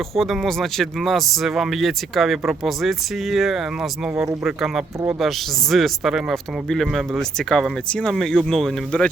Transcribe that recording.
Виходимо, значить, у нас вам є цікаві пропозиції. У нас нова рубрика на продаж з старими автомобілями, з цікавими цінами і обновленнями. До речі,